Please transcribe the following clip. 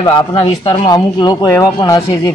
આપના વિસ્તારમાં અમુક લોકો એવા પણ હશે જે